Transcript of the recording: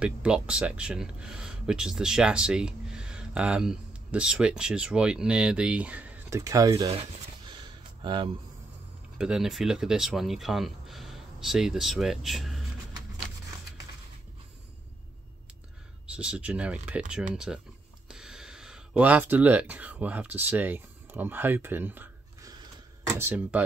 Big block section, which is the chassis. The switch is right near the decoder, but then if you look at this one, you can't see the switch. It's just a generic picture, isn't it? We'll have to look, we'll have to see. I'm hoping it's in both.